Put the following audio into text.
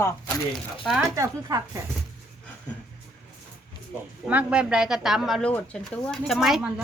ทำเองครับ ป้าเจ้าคือคักแท้ มักแบบใดก็ตำเอาโลดฉันตัว ใช่ไหม มัน